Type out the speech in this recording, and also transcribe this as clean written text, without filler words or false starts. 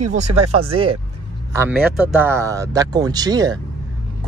Você vai fazer a meta da continha.